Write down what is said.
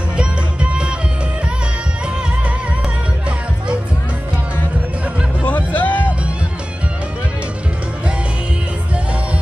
What's up?